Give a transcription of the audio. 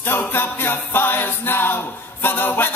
Stoke up your fires now, for the weather.